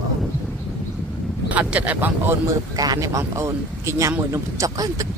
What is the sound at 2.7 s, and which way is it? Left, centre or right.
Speech, right.